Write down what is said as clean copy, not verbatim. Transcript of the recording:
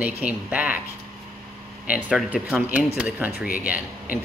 They came back and started to come into the country again. And